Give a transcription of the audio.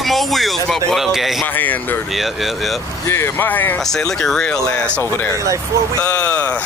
More wheels, my boy. What up, Gay? My hand dirty. Yep. Yeah, my hand. I said, look at real ass over there. Like 4 weeks.